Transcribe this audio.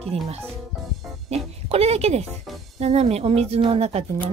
切ります。ね、これだけです。斜め、お水の中で斜